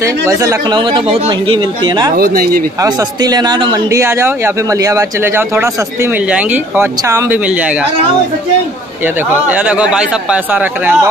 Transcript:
वैसे लखनऊ में तो बहुत महंगी मिलती है ना, बहुत महंगी बिकती है। अगर सस्ती लेना है तो मंडी आ जाओ या फिर मलिहाबाद चले जाओ, थोड़ा सस्ती मिल जाएंगी और अच्छा आम भी मिल जाएगा। ये देखो भाई सब पैसा रख रहे हैं।